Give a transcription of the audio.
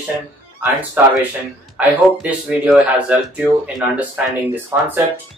And starvation. I hope this video has helped you in understanding this concept.